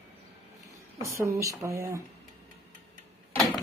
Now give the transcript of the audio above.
Isınmış bayağı.